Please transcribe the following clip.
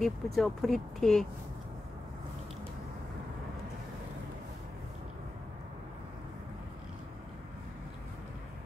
이쁘죠? Pretty.